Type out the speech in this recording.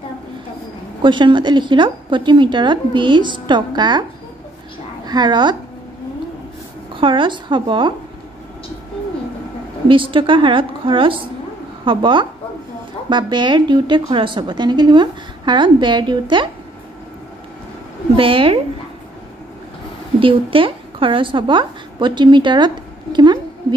Question মতে লিখি লওক, প্ৰতি মিটাৰত 20 টকা হাৰত খৰচ হ'ব, 20 টকা হাৰত খৰচ হ'ব বা বেৰ দিওঁতে খৰচ হ'ব, তেনেকৈ লিখিব। হাৰত বেৰ দিওঁতে খৰচ হ'ব প্ৰতি মিটাৰত কিমান?